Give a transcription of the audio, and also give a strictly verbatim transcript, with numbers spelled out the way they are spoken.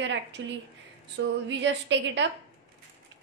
Actually. So we just take it up.